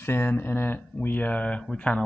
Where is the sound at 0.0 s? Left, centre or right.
Left.